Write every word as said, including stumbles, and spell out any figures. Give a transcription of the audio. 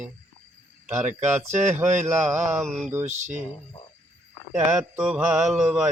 তার কাছে হইলাম দোষী। এত ভালোবাসা।